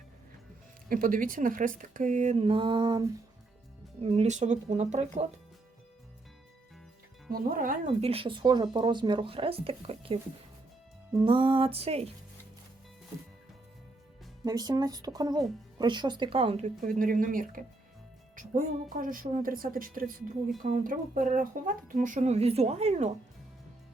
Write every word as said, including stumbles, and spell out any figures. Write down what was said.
І подивіться на хрестики на лісовику, наприклад. Воно реально більше схоже по розміру хрестиків на цей. На вісімнадцяту канву. тридцять шостий count, відповідно, рівномірки. Чого я йому кажу, що воно тридцятий чи тридцять другий count? Треба перерахувати, тому що, ну, візуально.